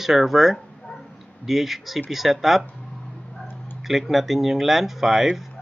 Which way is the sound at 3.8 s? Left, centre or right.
Centre.